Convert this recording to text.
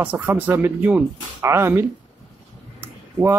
5 مليون عامل.